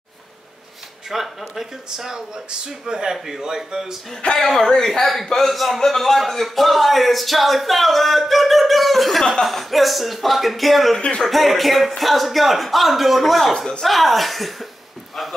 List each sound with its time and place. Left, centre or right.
1.1 s speech: centre
4.2 s speech: left
4.6 s speech: centre
5.0 s speech: centre